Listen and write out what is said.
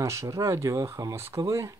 Наше радио «Эхо Москвы».